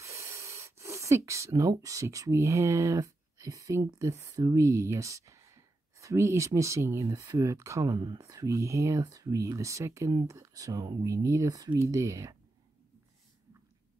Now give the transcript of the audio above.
6, no, 6 we have, I think the 3, yes. 3 is missing in the third column. 3 here, 3 the second, so we need a 3 there.